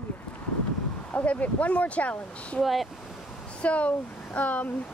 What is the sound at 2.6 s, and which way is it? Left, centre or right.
Speech, centre.